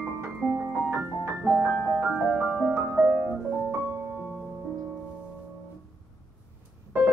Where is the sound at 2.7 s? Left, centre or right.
Right.